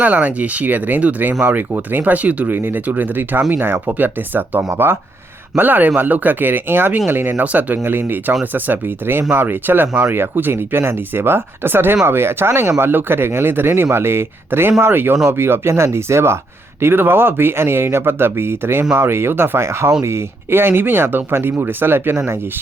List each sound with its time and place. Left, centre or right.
0.0 s speech: right
7.4 s speech: right
7.9 s speech: right
16.8 s speech: right